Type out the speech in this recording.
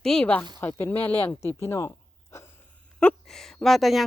ติว่าข่อยเป็นแม่เลี้ยงติพี่น้อง ว่าแต่ยัง